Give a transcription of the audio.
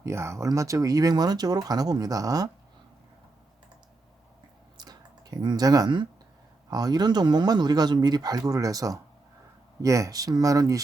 야, 얼마 찍어 200만원 찍으러 가나 봅니다. 굉장한 이런 종목만 우리가 좀 미리 발굴을 해서 예, 10만원,